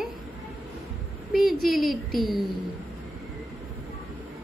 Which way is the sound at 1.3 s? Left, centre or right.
Centre.